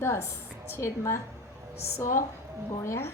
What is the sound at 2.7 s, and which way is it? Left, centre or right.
Speech, left.